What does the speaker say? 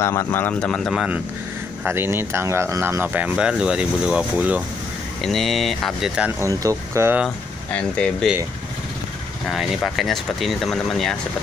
Selamat malam teman-teman. Hari ini tanggal 6 November 2020. Ini updatean untuk ke NTB. Nah, ini paketnya seperti ini teman-teman ya.